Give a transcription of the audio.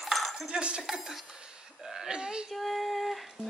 드디어 시작했다. 아이 좋아.